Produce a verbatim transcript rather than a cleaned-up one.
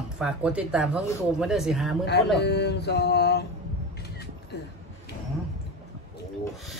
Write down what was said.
ฝากกดติดตามช่องยูทูบมาได้สิหาหมื่นคนแล้ว หนึ่งสอง โอ้